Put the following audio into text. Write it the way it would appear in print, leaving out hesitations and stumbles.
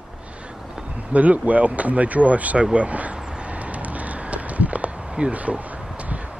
They look well and they drive so well. Beautiful.